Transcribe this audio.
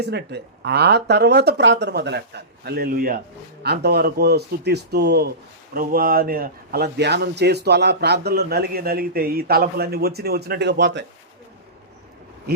చేసినట్టే. ఆ తర్వాత ప్రార్థన మొదలెట్టాలి. హల్లెలూయా. అంతవరకు స్తుతిస్తూ ప్రభువా అని అలా ధ్యానం చేస్తూ అలా ప్రార్థనలో నలిగి నలిగితే ఈ తలంపులన్నీ వచ్చినట్టుగా పోతాయి.